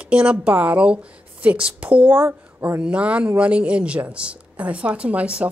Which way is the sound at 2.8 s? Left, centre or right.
Right.